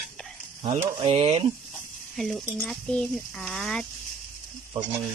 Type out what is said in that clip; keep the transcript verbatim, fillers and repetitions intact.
Haluin. Haluin natin at Pag mag